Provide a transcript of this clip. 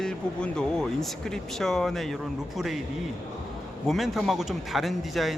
부분도 인스크립션의 이런 루프 레일이 모멘텀하고 좀 다른 디자인.